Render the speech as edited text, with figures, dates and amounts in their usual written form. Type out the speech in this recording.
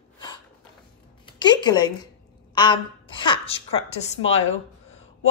Giggling, and Patch cracked a smile.